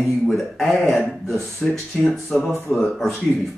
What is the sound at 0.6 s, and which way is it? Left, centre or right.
A man's voice, centre.